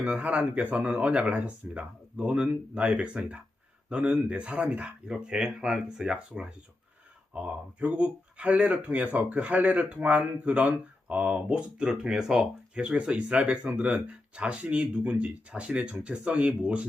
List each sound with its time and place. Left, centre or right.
0.0 s speech: right
11.5 s speech: centre